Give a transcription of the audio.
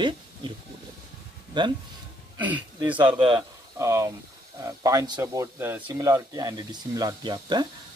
இருக்கக்கூடியது. Then these are the points about the similarity and dissimilarity of the